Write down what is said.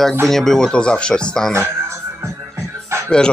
Jakby nie było, to zawsze wstanę. Wiesz.